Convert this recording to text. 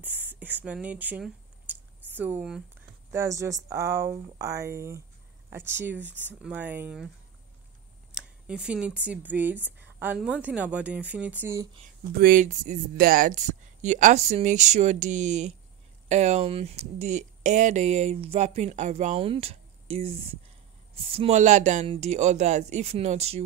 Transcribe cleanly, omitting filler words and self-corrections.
Explanatory. So that's just how I achieved my infinity braids. And one thing about the infinity braids is that you have to make sure the hair that you're wrapping around is smaller than the others. If not, you